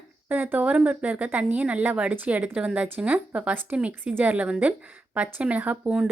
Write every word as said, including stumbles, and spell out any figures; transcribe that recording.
இப்போ இந்த துவரம்பருப்பில் இருக்க தண்ணியை நல்லா வடித்து எடுத்துகிட்டு வந்தாச்சுங்க. இப்போ ஃபஸ்ட்டு மிக்சி ஜாரில் வந்து பச்சை மிளகாய், பூண்டு.